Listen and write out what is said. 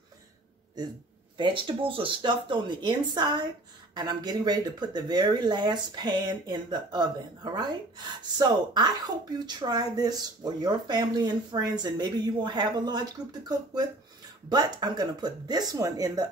The vegetables are stuffed on the inside, and I'm getting ready to put the very last pan in the oven, all right? So I hope you try this for your family and friends, and maybe you won't have a large group to cook with, but I'm gonna put this one in the